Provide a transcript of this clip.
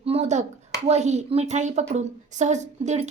मोदक, वही, मिठाई पकडून सहज 1.5.